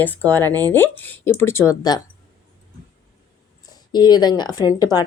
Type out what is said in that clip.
చేసుకోవాలనేది ఇప్పుడు చూద్దాం. ఈ విధంగా ఫ్రంట్ పార్ట్.